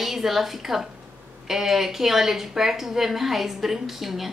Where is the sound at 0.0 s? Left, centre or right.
Centre.